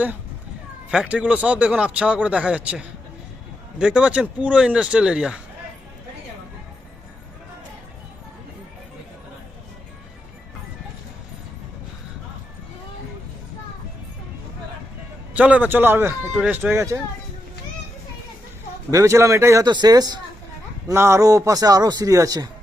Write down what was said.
ফ্যাক্টরিগুলো সব দেখুন আবছাওয়া করে দেখা যাচ্ছে, দেখতে পাচ্ছেন পুরো ইন্ডাস্ট্রিয়াল এরিয়া। চলো এবার চলো, আর একটু রেস্ট হয়ে গেছে। ভেবেছিলাম এটাই হয়তো শেষ, না আরও পাশে আরও সিঁড়ি আছে।